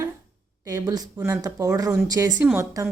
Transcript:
Table spoon అంత powder ఉంచేసి మొత్తం.